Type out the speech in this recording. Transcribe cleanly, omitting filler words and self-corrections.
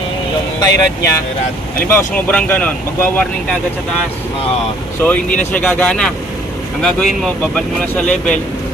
Yung tie rod niya. Tie rod. Halimbawa, sumubrang ganon, magwa-warning ka agad sa taas. Oo. So, hindi na siya gagana. Ang gagawin mo, babalik mo na sa level.